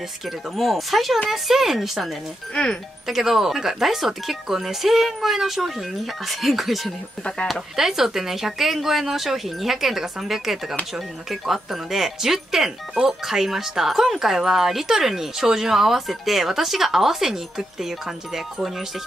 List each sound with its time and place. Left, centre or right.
0.6 s speech: centre